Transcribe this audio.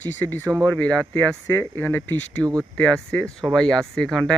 25শে December বেড়াতে আসছে, এখানে ফিস্টিও করতে আসছে, সবাই আসছে এখানটায়।